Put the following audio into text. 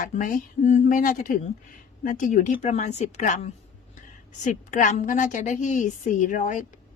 ทไหมไม่น่าจะถึง น่าจะอยู่ที่ประมาณ 10 กรัม 10 กรัมก็น่าจะได้ที่ 400